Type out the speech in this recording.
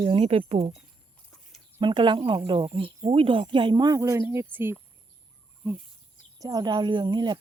เรืองนี่ไปปลูก มันกำลังออกดอกนี่อุ้ยดอกใหญ่มากเลยนะ FC นี่ จะเอาดาวเรืองนี่แหละ